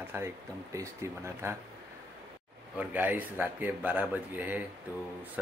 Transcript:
था, एकदम टेस्टी बना था। और गाइस रात के 12 बज गए हैं, तो।